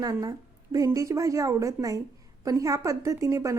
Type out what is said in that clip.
भेंडीची भाजी आवडत नाही, पण ह्या पद्धतीने.